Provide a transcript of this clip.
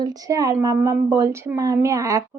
আর মাম্মাম বলছে, মা আমি এখন।